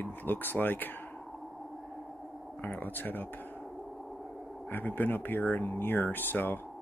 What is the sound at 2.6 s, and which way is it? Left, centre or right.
Speech, left.